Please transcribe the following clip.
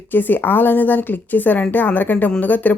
చేసి ఆల్ అనే దాన్ని క్లిక్ చేశారంటే అందరికంటే ముందుగా తిరుపతి.